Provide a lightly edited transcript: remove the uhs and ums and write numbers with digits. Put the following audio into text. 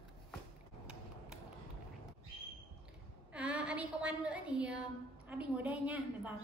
À, Abi không ăn nữa thì Abi ngồi đây nha, mẹ vào.